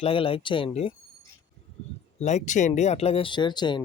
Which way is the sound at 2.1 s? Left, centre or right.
Left.